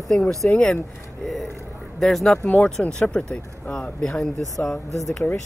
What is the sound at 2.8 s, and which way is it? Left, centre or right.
Speech, left.